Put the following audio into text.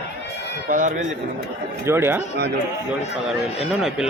16,000 చెప్పినాం. జోడియా? జోడి. జోడి 16,000. ఎన్ని ఉన్నాయి పిల్లలు?